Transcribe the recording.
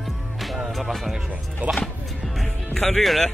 那把伞给说了，走吧。看这个人。